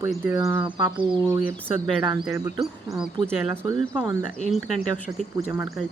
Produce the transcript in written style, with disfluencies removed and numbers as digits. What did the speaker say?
ಇದು ಪಾಪು ಎಬ್ಸೋದು ಬೇಡ ಅಂತೇಳ್ಬಿಟ್ಟು ಪೂಜೆ ಎಲ್ಲ ಸ್ವಲ್ಪ ಒಂದು 8 ಗಂಟೆ ಅಷ್ಟೊತ್ತಿಗೆ ಪೂಜೆ ಮಾಡ್ಕೊಳ್ತೀನಿ.